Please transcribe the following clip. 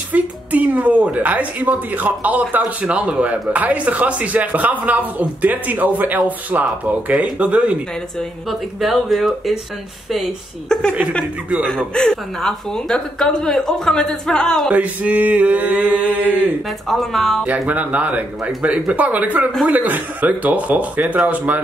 Specifiek 10 woorden. Hij is iemand die gewoon alle touwtjes in handen wil hebben. Hij is de gast die zegt: we gaan vanavond om 13 over 11 slapen, oké? Dat wil je niet. Nee, dat wil je niet. Wat ik wel wil is een feestje. Ik weet het niet, ik doe ook wel wat. Vanavond. Welke kant wil je opgaan met dit verhaal? Feestje. Met allemaal. Ja, ik ben aan het nadenken, maar ik ben... Fuck man, ik vind het moeilijk. Leuk toch, toch? Ken je trouwens?